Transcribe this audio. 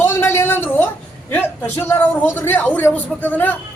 ಹೋದ್ಮೇಲೆ ಏನಂದ್ರು, ಏ ತಹಶೀಲ್ದಾರ್ ಅವ್ರು ಹೋದ್ರಿ, ಅವ್ರು ಎಬ್ಸ್ಬೇಕದನ್ನ.